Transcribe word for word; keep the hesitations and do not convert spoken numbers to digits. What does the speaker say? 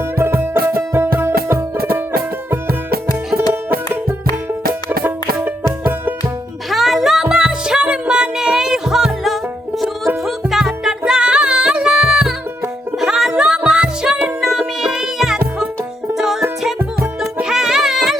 ভালোবাসার মানেই হলো শুধু কাটার জ্বালা, ভালোবাসার নামে এখন চলছে পুতুল খেলা।